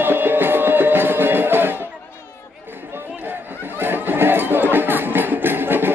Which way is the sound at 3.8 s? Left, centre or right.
Right.